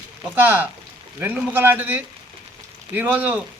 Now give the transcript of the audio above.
ఒక వెన్నుముక లాంటిది. ఈరోజు.